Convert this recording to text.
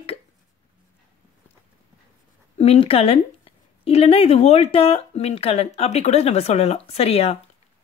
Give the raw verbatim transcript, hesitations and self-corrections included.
மின்கலன், இல்லைன்னா இது வோல்டா மின்கலன் அப்படி கூட நம்ம சொல்லலாம். சரியா?